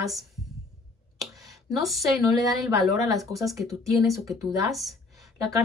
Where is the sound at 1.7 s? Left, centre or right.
Centre.